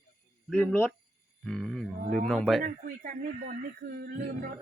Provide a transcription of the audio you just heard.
ลืมรถ ลืมน้องใบ ที่นั่งคุยกันนี่บนนี่คือลืมรถ